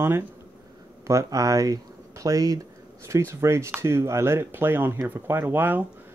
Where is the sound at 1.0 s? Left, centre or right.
Right.